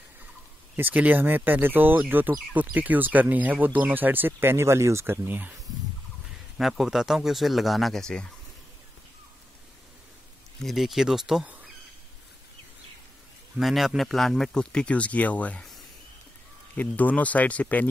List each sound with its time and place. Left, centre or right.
0.7 s speech: right
6.6 s speech: centre
10.6 s speech: centre
13.6 s speech: centre
16.7 s speech: left